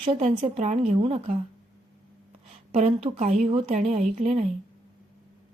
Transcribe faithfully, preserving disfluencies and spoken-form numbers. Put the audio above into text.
त्यांचे प्राण घेऊ नका. परंतु काही हो त्याने ऐकले नाही.